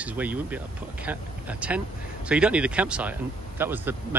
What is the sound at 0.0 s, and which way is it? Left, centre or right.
Speech, centre.